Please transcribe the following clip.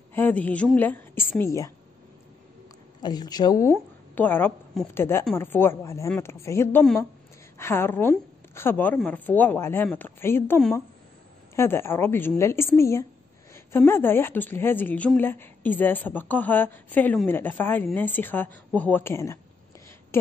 هذه جملة اسمية. الجو تعرب مبتدأ مرفوع وعلامة رفعه الضمة، حار خبر مرفوع وعلامة رفعه الضمة. هذا إعراب الجملة الاسمية. فماذا يحدث لهذه الجملة إذا سبقها فعل من الأفعال الناسخة وهو كان؟